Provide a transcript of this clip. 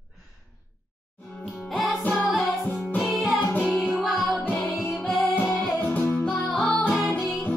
SOS BFDY, baby. My ONE.